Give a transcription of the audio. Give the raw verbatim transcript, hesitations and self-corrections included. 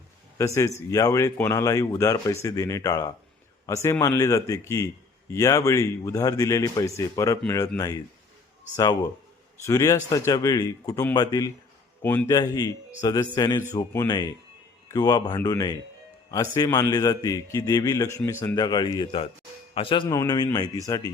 तसेच यावेळी कोणालाही उधार पैसे देणे टाळा. असे मानले जाते की यावेळी उधार दिलेले पैसे परत मिळत नाहीत. सहावं, सूर्यास्ताच्या वेळी कुटुंबातील कोणत्याही सदस्याने झोपू नये किंवा भांडू नये. असे मानले जाते की देवी लक्ष्मी संध्याकाळी येतात. अशाच नवनवीन माहितीसाठी.